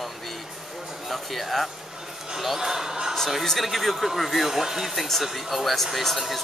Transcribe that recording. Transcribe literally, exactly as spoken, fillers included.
From the Nokia app blog. So he's going to give you a quick review of what he thinks of the O S based on his